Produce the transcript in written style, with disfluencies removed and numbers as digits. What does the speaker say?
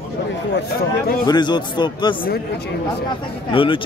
139 139 03.